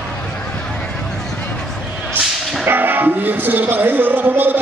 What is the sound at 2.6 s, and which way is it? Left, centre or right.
Music, right.